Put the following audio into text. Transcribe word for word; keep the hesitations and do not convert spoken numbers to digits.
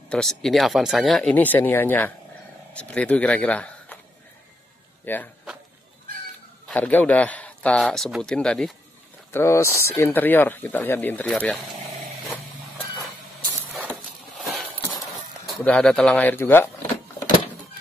Terus ini Avanzanya, ini Xenianya. Seperti itu kira-kira. Ya. Harga udah tak sebutin tadi. Terus interior, kita lihat di interior ya. Udah ada talang air juga.